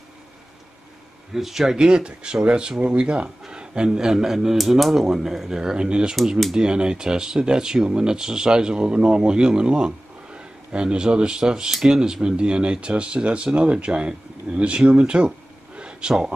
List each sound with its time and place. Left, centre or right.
1.3 s speech: centre